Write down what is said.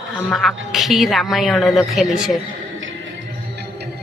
આમાં આખી રામાયણ લખેલી છે.